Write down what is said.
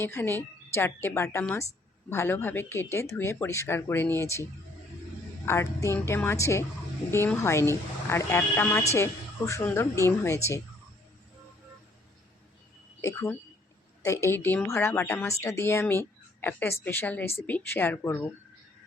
এখানে চারটে বাটা মাছ ভালোভাবে কেটে ধুয়ে পরিষ্কার করে নিয়েছি। আর তিনটে মাছে ডিম হয়নি, আর একটা মাছে খুব সুন্দর ডিম হয়েছে। দেখুন, তাই এই ডিম ভরা বাটা মাছটা দিয়ে আমি একটা special recipe share করব।